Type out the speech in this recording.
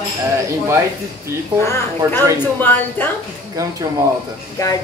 Invite people for Come to Malta. Come to Malta.